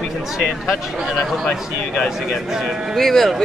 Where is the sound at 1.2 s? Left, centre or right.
Centre.